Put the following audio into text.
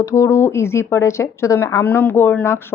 થોડું ઇઝી પડે છે. જો તમે આમનામ ગોળ નાખશો.